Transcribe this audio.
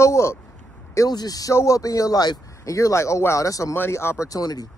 Show up. It'll just show up in your life and you're like, oh, wow, that's a money opportunity.